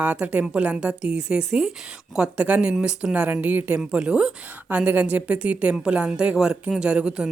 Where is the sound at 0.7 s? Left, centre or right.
Centre.